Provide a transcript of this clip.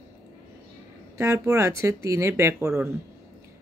তারপর আছে 3-এ ব্যাকরণ।